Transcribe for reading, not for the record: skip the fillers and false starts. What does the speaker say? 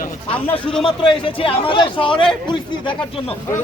আমরা শুধুমাত্র এসেছি আমাদের শহরে পরিস্থিতি দেখার জন্য।